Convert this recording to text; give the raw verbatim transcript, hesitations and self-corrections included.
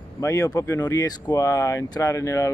Ma io proprio non riesco a entrare nella